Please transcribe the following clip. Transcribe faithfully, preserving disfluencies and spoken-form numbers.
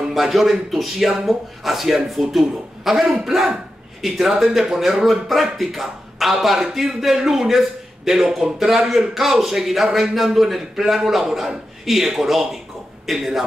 Mayor entusiasmo hacia el futuro. Hagan un plan y traten de ponerlo en práctica a partir del lunes. De lo contrario, el caos seguirá reinando en el plano laboral y económico, en el